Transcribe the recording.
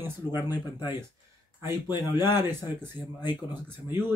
En ese lugar no hay pantallas. Ahí pueden hablar, él sabe que se llama, ahí conoce que se llama Yuri.